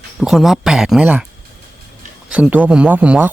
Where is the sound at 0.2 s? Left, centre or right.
Centre.